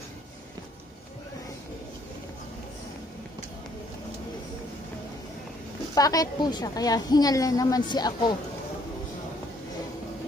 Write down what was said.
Paakyat po siya, kaya hingal na naman si ako.